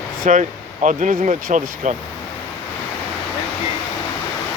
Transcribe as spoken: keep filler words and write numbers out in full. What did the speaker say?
Şey, adınız mı Çalışkan? Belki.